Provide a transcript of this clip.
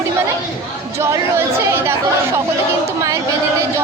পরিমাণে জল রয়েছে। এই দেখো সকলে কিন্তু মায়ের বেদিতে জল।